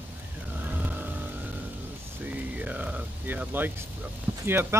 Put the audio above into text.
Let's see. Yeah, likes. Yeah,